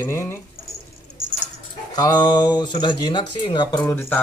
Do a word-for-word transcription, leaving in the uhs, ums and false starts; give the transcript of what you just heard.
Ini nih. Kalau sudah jinak sih nggak perlu ditarik.